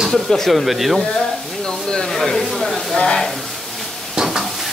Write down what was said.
Une seule personne, bah dis donc.